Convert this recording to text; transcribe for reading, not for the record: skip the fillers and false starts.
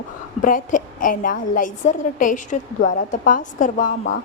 Breath analyser test દ્વારા તપાસ કરવામાં.